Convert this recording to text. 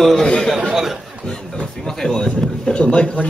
すいません。ちょっとマイク借り。